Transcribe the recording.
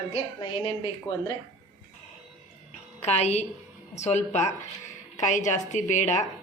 ನಾ ಏನೇನು ಬೇಕು ಅಂದರೆ ಕಾಯಿ ಸ್ವಲ್ಪ, ಕಾಯಿ ಜಾಸ್ತಿ ಬೇಡ.